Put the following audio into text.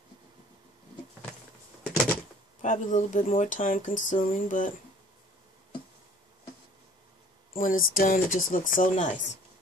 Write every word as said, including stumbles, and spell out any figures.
Probably a little bit more time consuming, but when it's done, it just looks so nice.